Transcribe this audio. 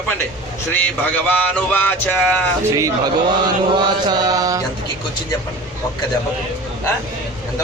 చెప్పండి. శ్రీ భగవానువాచ. శ్రీ భగవానువాచ. ఎంత కిక్ వచ్చింది చెప్పండి ఒక్క దెబ్బకు. ఎంత?